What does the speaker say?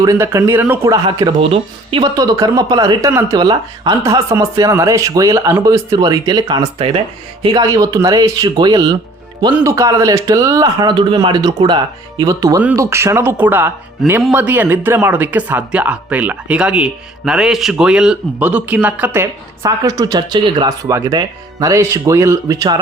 ಇವರಿಂದ ಕಣ್ಣೀರನ್ನು ಕೂಡ ಹಾಕಿರಬಹುದು. ಇವತ್ತು ಅದು ಕರ್ಮಫಲ ರಿಟರ್ನ್ ಅಂತೀವಲ್ಲ, ಅಂತಹ ಸಮಸ್ಯೆಯನ್ನು ನರೇಶ್ ಗೋಯಲ್ ಅನುಭವಿಸ್ತಿರುವ ರೀತಿಯಲ್ಲಿ ಕಾಣಿಸ್ತಾ ಇದೆ. ಹೀಗಾಗಿ ಇವತ್ತು ನರೇಶ್ ಗೋಯಲ್ ಒಂದು ಕಾಲದಲ್ಲಿ ಎಷ್ಟೆಲ್ಲ ಹಣ ದುಡಿಮೆ ಮಾಡಿದ್ರು ಕೂಡ ಇವತ್ತು ಒಂದು ಕ್ಷಣವೂ ಕೂಡ ನೆಮ್ಮದಿಯ ನಿದ್ರೆ ಮಾಡೋದಕ್ಕೆ ಸಾಧ್ಯ ಆಗ್ತಾ ಇಲ್ಲ. ಹೀಗಾಗಿ ನರೇಶ್ ಗೋಯಲ್ ಬದುಕಿನ ಕತೆ ಸಾಕಷ್ಟು ಚರ್ಚೆಗೆ ಗ್ರಾಸವಾಗಿದೆ. ನರೇಶ್ ಗೋಯಲ್ ವಿಚಾರ.